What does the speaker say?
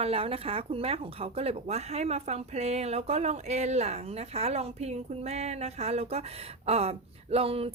แล้วนะคะ คุณแม่ของเขาก็เลยบอกว่าให้มาฟังเพลง แล้วก็ลองเอนหลังนะคะ ลองพิงคุณแม่นะคะ แล้วก็ ลอง